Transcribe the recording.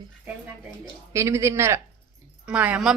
8:30. మా అమ్మ.